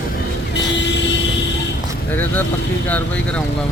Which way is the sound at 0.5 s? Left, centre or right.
Left.